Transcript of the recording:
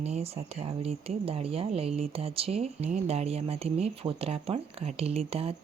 અને સાથે આવી રીતે દાળિયા લઈ લીધા છે અને દાળિયામાંથી મેં ફોતરા પણ કાઢી લીધા.